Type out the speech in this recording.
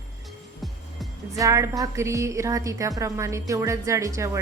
जाड भाकरी राहती त्याप्रमाणे तेवढ्याच जाडीच्या.